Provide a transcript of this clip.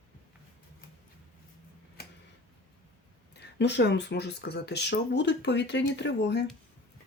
Ну, що я вам зможу сказати? Що будуть повітряні тривоги.